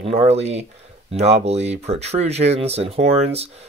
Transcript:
Gnarly, knobbly protrusions and horns.